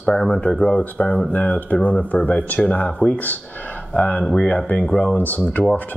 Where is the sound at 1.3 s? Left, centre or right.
Left.